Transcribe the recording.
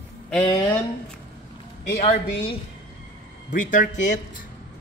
And ARB breather kit.